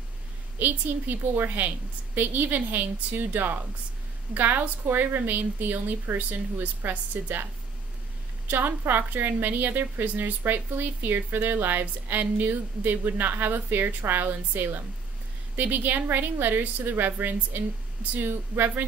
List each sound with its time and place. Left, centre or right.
0.6 s a woman's voice: right
8.5 s a woman's voice: right